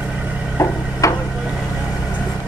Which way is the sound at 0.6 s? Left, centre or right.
Left.